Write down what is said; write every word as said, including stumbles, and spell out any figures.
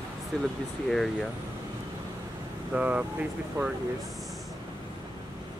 Still a busy area. The place before is